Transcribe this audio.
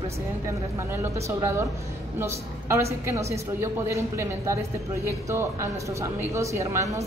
Presidente Andrés Manuel López Obrador ahora sí que nos instruyó poder implementar este proyecto a nuestros amigos y hermanos.